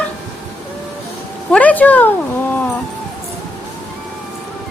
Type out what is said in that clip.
পড়েছো? ও।